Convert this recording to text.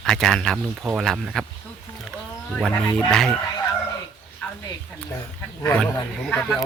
อาจารย์ล้ำหลวงพ่อล้ำนะครับ วันนี้ได้ งวดหันผมก็ไปเอา